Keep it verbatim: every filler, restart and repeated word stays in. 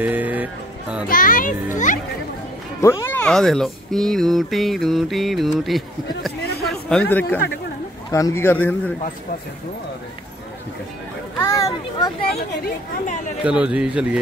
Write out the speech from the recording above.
آ دیکھو جی، اوئے آ دیکھ لو، ٹینو ٹینو ٹینو ٹی۔ ہاں، تیرے کن کن کی کردے ہن تیرے؟ ٹھیک ہے، چلو جی، چلیے۔